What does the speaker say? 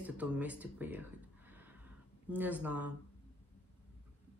То вместе поехать. Не знаю.